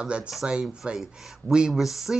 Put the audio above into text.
That same faith. We receive.